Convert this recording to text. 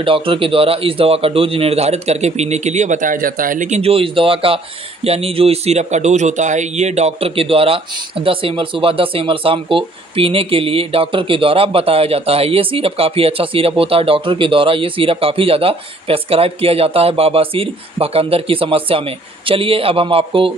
Doctor के द्वारा इस दवा का डोज निर्धारित करके पीने के लिए बताया जाता है। लेकिन जो इस दवा का यानी जो इस सिरप का डोज होता है ये डॉक्टर के द्वारा 10 ml सुबह 10 ml शाम को पीने के लिए डॉक्टर के द्वारा बताया जाता है। ये सिरप काफ़ी अच्छा सिरप होता है। डॉक्टर के द्वारा ये सिरप काफ़ी ज़्यादा प्रेस्क्राइब किया जाता है बवासीर भगंदर की समस्या में। चलिए अब हम आपको।